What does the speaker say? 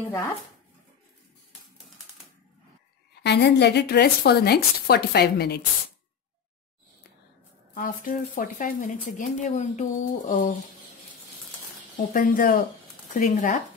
Wrap and then let it rest for the next 45 minutes. After 45 minutes, again we are going to open the cling wrap.